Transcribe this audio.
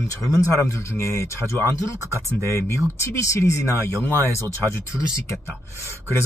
젊은 사람들 중에 자주 안 들을 것 같은데 미국 TV 시리즈나 영화에서 자주 들을 수 있겠다. 그래서.